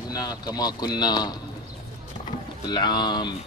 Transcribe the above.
هنا كما كنا في العام.